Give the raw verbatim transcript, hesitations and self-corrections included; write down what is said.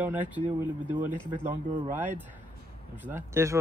Next video will we do a little bit longer ride. Gjør ikke det? This was.